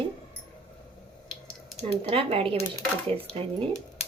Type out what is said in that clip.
ನಂತರ ಬ್ಯಾಡಗಿ ಮೆಣಸಿನ್ಕಾಯಿ ಸೇರಿಸ್ತಾ ಇದ್ದೀನಿ.